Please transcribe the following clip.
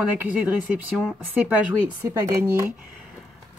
En accusé de réception, c'est pas joué, c'est pas gagné.